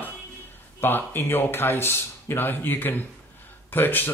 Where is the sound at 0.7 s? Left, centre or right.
Left.